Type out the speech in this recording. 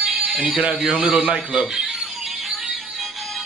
And you can have your own little nightclub.